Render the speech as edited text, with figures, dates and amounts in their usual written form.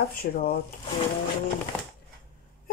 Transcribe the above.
W środku.